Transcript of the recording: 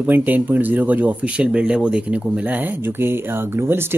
3.10.0 का जो official build है वो देखने को मिला है, जो कि ग्लोबल।